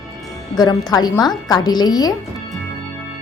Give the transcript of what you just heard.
ગરમ થાળીમાં કાઢી લઈએ.